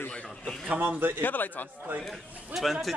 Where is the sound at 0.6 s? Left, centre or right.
Right.